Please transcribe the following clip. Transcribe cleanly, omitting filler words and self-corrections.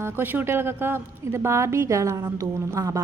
കൊച്ചുകുട്ടികൾക്കൊക്കെ ഇത് ബാർബി ഗേളാണെന്ന് തോന്നുന്നു.